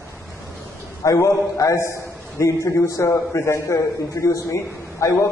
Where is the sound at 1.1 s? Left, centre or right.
Left.